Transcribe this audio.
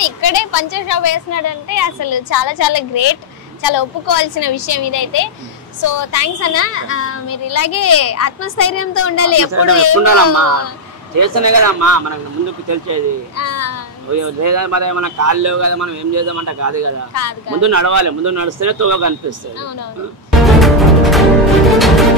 ఇక్కడే puncture shop వేస్తున్నాడంటే అసలు చాలా చాలా గ్రేట్, చాలా ఒప్పుకోవాల్సిన విషయం ఇదైతే. సో thanks అన్న, మీరు ఇలాగే ఆత్మస్థైర్యంతో ఉండాలి ఎప్పుడు. చేస్తేనే కదమ్మా మనకు ముందుకు తెలిసేది. లేదా మరి మన కాళ్ళు లేవు కదా, మనం ఏం చేద్దామంటే కాదు కదా, ముందు నడవాలి, ముందు నడిస్తేనే తోవ కనిపిస్తుంది.